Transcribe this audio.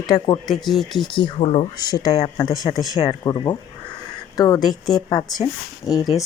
এটা করতে গিয়ে কি কি হলো সেটাই আপনাদের সাথে শেয়ার করব। তো দেখতে পাচ্ছেন এই।